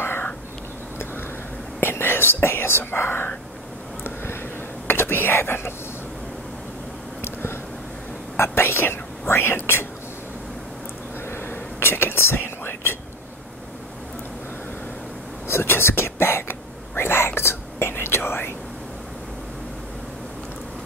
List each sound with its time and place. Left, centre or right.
0.0 s a sound: left
1.8 s speech: left
4.0 s whispering: left
7.2 s a sound: left
8.4 s speech: left
11.2 s whispering: left
15.4 s whispering: left